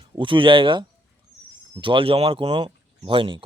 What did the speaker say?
উঁচু জায়গা, জল জমার কোনো ভয় নেই।